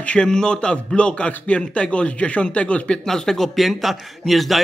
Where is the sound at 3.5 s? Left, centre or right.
Centre.